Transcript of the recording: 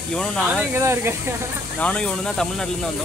இவனும் நானும் இங்கே தான் இருக்கேன். நானும் இவனும் தான் தமிழ்நாட்டிலேருந்து வந்தோம்.